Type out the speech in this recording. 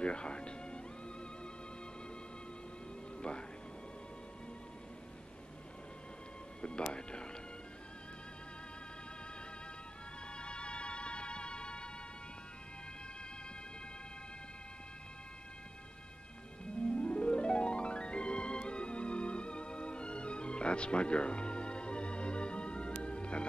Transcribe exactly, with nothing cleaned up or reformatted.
Your heart. Goodbye. Goodbye, darling. That's my girl. And